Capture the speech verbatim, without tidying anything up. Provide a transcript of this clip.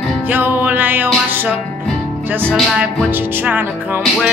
You old and you wash up, just like what you're trying to come with.